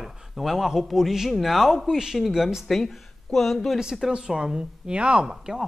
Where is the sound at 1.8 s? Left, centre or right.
Centre.